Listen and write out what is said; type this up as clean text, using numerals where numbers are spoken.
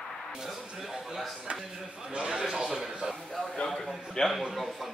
Ja.